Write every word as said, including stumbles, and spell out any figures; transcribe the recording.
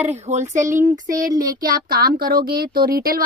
Wholesaling से लेके आप काम करोगे तो रिटेल।